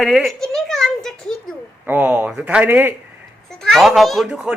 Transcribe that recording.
นี้ กินนี่กำลังจะคิดอยู่ โอ้สุดท้ายนี้ สุดท้าย ขอขอบคุณทุกคน